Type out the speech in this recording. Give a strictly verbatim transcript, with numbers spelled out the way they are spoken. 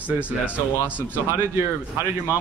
Citizen. That's so awesome. So how did your how did your mom